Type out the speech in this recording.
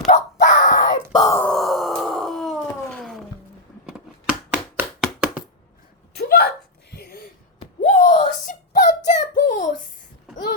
폭발 뽕! 두 번! 오, 10번째 보스!